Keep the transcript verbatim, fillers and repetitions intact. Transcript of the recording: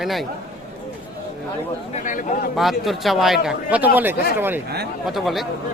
নাই, বাহাত্তর চাওয়া। এটা কত বলে কাস্টমারে? কত বলে?